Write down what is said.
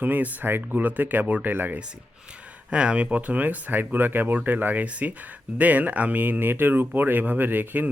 এই সাইডগুলোতে কেবলটাই লাগাইছি। হ্যাঁ, আমি প্রথমে সাইডগুলো কেবলটাই লাগাইছি, দেন আমি নেটের উপর এভাবে রেখে।